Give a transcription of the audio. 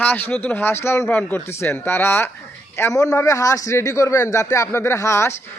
নতুন হাঁস লালন পালন করতেছেন তারা এমনভাবে হাঁস রেডি করবেন যাতে আপনাদের হাঁস